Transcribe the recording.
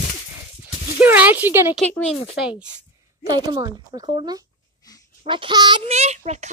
You're actually gonna kick me in the face. Okay, come on. Record me. Record me?